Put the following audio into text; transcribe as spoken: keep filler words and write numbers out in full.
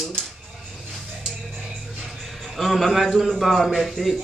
Um, I'm not doing the ball method.